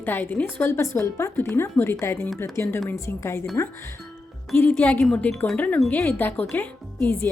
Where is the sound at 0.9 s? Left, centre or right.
Left.